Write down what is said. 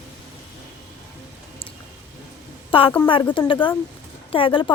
పాకం మరుగుతుండగా తేగల.